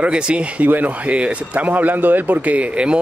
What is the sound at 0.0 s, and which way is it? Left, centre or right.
Speech, centre.